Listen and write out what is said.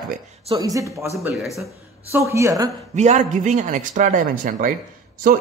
Way. So is it possible, guys? So here we are giving an extra dimension, right? So